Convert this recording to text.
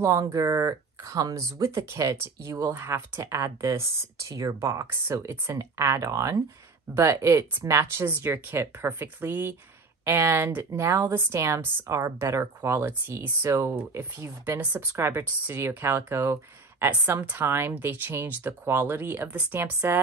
Longer comes with the kit. You will have to add this to your box. So it's an add-on, but it matches your kit perfectly. And now the stamps are better quality. So if you've been a subscriber to Studio Calico, at some time they changed the quality of the stamp set.